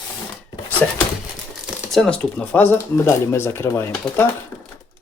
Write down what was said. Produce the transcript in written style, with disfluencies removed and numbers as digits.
Все. Це наступна фаза. Далі ми закриваємо отак.